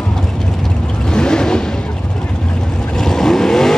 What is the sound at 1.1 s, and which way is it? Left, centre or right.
Vehicle, left.